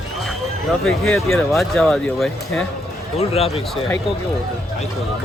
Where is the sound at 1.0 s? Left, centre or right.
Centre.